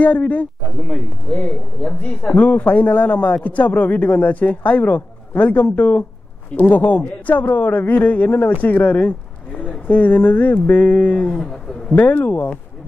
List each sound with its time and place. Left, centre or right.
0.0 s a man's voice: left
11.9 s a man's voice: left